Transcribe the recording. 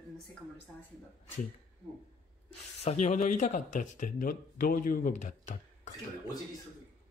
No sé cómo lo estaba haciendo. Sí. 先ほど痛かったやつってどういう動きだったか。お辞儀する。